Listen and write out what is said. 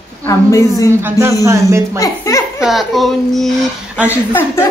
Amazing And that's how I met my sister Oni, and she's the sweetest.